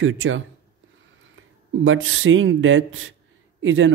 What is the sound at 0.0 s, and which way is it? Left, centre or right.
Speech, right.